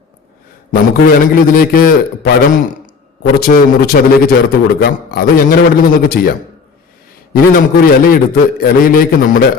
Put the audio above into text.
നമുക്ക് വേണമെങ്കിൽ ഇതിലേക്ക് പഴം കുറച്ച് മുറിച്ച് അതിലേക്ക് ചേർത്ത് കൊടുക്കാം. അത് എങ്ങനെ വേണമെങ്കിലും നിങ്ങൾക്ക് ചെയ്യാം. ഇനി നമുക്കൊരു ഇലയെടുത്ത് ഇലയിലേക്ക് നമ്മുടെ